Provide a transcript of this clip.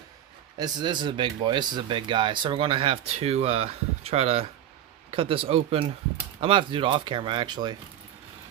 This is a big boy. This is a big guy. So we're going to have to try to cut this open. I might have to do it off camera, actually.